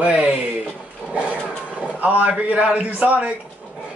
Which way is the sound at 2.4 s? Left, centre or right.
Right.